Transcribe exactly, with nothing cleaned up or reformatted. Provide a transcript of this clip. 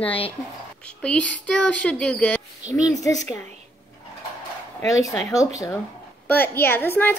Knight. But you still should do good. He means this guy. Or at least I hope so. But yeah, this knight's